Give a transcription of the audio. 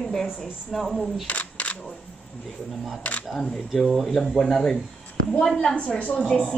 Beses na umuwi siya doon? Hindi ko na matandaan. Medyo ilang buwan na rin. Buwan lang, sir. So this